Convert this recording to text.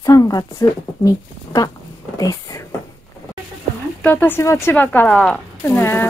3月3日です。私は千葉からね。